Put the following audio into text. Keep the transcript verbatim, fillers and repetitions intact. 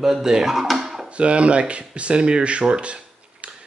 About there. So I'm like a centimeter short.